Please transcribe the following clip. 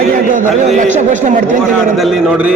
ಲಕ್ಷ ಘೋಷಣೆ ಮಾಡ್ತೀವಿ ಅಂತ ಹೇಳಿದ್ರು. ಹೋರಾಟದಲ್ಲಿ ನೋಡ್ರಿ.